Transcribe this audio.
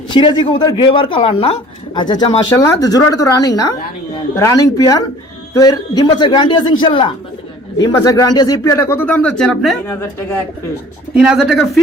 সিরাজি কবুতর, গ্রেভার কালার না? আচ্ছা আচ্ছা, মার্শাল্লাহ। তো জোড়াটা তো রানিং না? Running pair. তো এর ডিম বাচ্চা গ্যারান্টি আছে ইনশাল্লাহ? ডিম বাচ্চা গ্যারান্টি আছে। এই পেয়ারটা কত দাম যাচ্ছেন আপনি? 3000 টাকা এক পিস। 3000 টাকা।